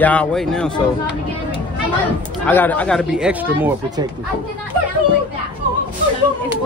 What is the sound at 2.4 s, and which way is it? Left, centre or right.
Speech, centre.